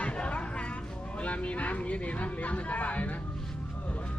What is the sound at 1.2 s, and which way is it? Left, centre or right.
Speech, left.